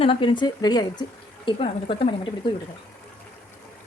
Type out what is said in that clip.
எல்லாம் பிரிஞ்சு ரெடி ஆயிடுச்சு. இப்போ நான் கொஞ்சம் கொத்தமல்லி மட்டும் இப்படி தூவி விட்டுக்கிறேன்.